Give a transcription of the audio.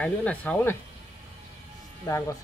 Cái nữa là 6 này. Đang có.